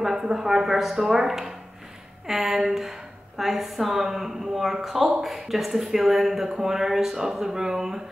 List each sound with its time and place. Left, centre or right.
0.0 s a woman's voice: centre